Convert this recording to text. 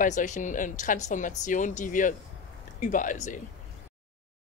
Bei solchen Transformationen, die wir überall sehen.